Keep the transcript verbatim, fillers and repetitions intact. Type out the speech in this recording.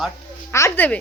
আট দেবে।